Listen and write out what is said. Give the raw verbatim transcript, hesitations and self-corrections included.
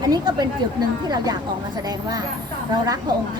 อันนี้ก็เป็นจุดหนึ่งที่เราอยากออกมาแสดงว่าเรารักพระองค์